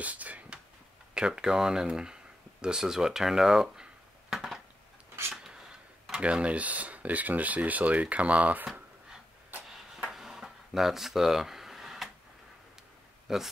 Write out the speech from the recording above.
Just kept going, and this is what turned out. Again, these can just easily come off. That's the